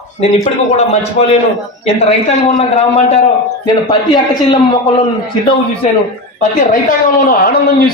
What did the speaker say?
నేను ఇప్పటికీ కూడా మర్చిపోలేను. ఎంత రైతాంగం ఉన్న గ్రామం అంటారో, నేను ప్రతి అక్క చెల్లెమ్మ మొక్కల్లో చిరునవ్వు చూశాను, ప్రతి రైతాంగంలోనూ ఆనందం చూశాను.